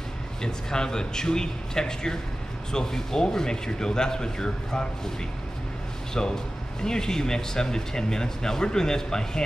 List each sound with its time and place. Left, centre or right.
0.4 s speech: centre
6.1 s speech: centre